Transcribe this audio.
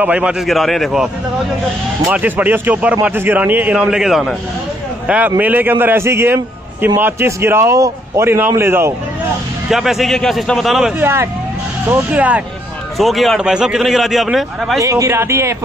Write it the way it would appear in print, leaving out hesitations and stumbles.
भाई माचिस गिरा रहे हैं, देखो आप, माचिस पड़ी है उसके ऊपर, माचिस गिरानी है, इनाम लेके जाना है। मेले के अंदर ऐसी गेम कि माचिस गिराओ और इनाम ले जाओ। क्या पैसे की क्या सिस्टम बताना भाई? 100 की 8। 100 की 8। भाई साहब कितने गिरा दिया आपने? अरे भाई एक गिरा दी है।